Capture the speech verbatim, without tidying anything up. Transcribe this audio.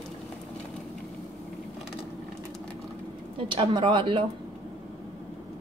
እጨምረዋለሁ።